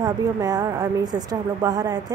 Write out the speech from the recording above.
भाभी और मैं और मेरी सिस्टर हम लोग बाहर आए थे।